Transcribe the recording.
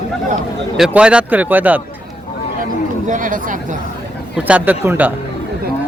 এটা কয় দাঁত করে? কয় দাঁত? চার দাঁত। কোনটা?